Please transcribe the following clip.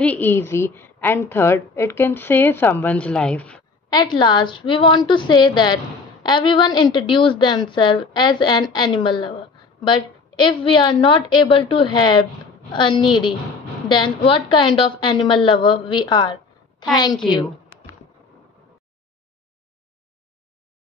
Easy, and third, it can save someone's life. At last, we want to say that everyone introduced themselves as an animal lover. But if we are not able to help a needy, then what kind of animal lover we are? Thank you. Thank you.